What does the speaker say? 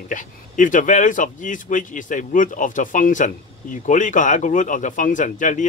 嘅。If the values of each which is a root of the function，如果呢個係一個 root of the function，即係呢。